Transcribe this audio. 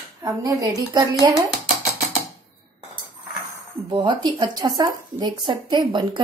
हमने रेडी कर लिया है। बहुत ही अच्छा सा देख सकते हैं बनकर।